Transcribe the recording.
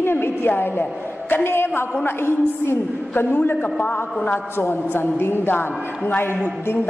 Nem iti ahile, kaneo a kona eihin sin, kanu le kapa a kona chonchan ding dan, ngailut ding